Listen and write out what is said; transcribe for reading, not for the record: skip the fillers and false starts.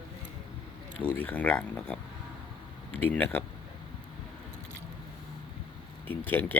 ดูที่ข้างล่างนะครับ ดินนะครับ ดินแข็ง